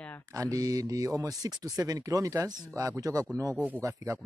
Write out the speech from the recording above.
And ndi almost 6 to 7 kilometers kuchoka kunoko kukafika.